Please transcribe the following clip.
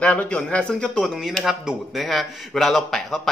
หน้ารถยนต์นะฮะซึ่งเจ้าตัวตรงนี้นะครับดูดนะฮะเวลาเราแปะเข้าไป